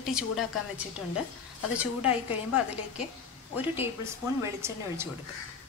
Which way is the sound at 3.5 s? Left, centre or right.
Centre.